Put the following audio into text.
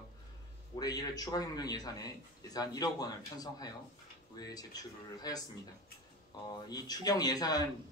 올해 1월 추가경정 예산에 예산 1억 원을 편성하여 의회에 제출을 하였습니다. 이 추경 예산